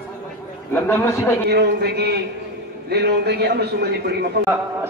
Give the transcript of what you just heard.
ꯂꯝꯗꯝ ꯑꯁꯤꯗꯒꯤ ꯏꯔꯣꯡꯗꯒꯤ, ꯂꯤꯂꯣꯡꯗꯒꯤ ꯑꯃꯁꯨꯡ ꯃꯅꯤꯄꯨꯔꯒꯤ ꯃꯐꯝ꯫